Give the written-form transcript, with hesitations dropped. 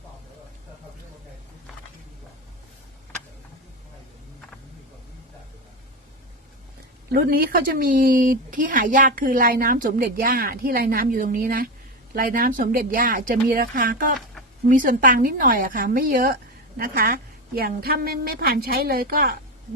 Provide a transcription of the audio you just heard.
รุ่นนี้เขาจะมีที่หายากคือลายน้ำสมเด็จย่าที่ลายน้ำอยู่ตรงนี้นะ ลายน้ำสมเด็จย่าจะมีราคาก็มีส่วนต่างนิดหน่อยอะค่ะ ไม่เยอะนะคะ อย่างถ้าไม่ผ่านใช้เลยก็